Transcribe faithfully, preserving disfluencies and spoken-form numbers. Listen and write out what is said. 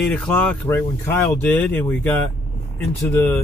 Eight o'clock, right when Kyle did, and we got into the